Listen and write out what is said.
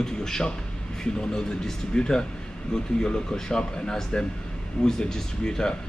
To your shop, if you don't know the distributor, go to your local shop and ask them who is the distributor.